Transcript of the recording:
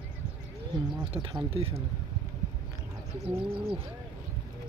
মাছটা থামতেইছে না। ও।